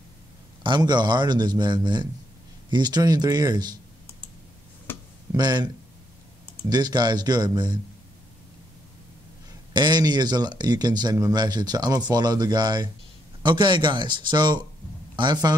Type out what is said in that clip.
I'm gonna go hard on this man, man. He's 23 years. Man, this guy is good, man. And he is you can send him a message. So I'm gonna follow the guy. Okay, guys. So I found.